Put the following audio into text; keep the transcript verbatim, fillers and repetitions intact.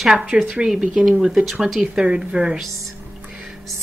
Chapter three, beginning with the twenty-third verse.